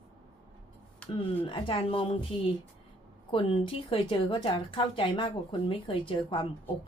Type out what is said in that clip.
อาจารย์มองบางที คนที่เคยเจอก็จะเข้าใจมากกว่าคนไม่เคยเจอความอก